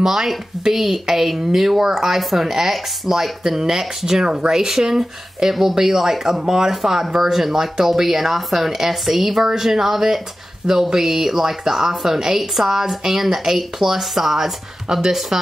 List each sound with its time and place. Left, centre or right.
0.0 s speech: centre